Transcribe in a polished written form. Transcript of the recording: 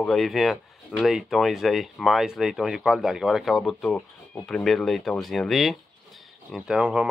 Aí venha leitões aí, mais leitões de qualidade. Agora que ela botou o primeiro leitãozinho ali, então vamos.